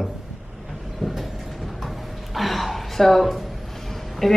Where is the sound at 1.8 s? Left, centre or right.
Centre.